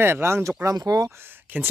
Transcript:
Rang Jokramko cancel.